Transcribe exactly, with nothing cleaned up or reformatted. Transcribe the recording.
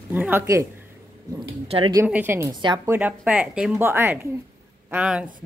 Okey. Cara game macam ni. Siapa dapat tembak kan? Ah,